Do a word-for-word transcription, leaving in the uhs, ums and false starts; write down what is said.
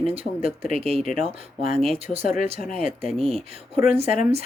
총독들에게 이르러 왕의 조서를 전하였더니 호론 사람.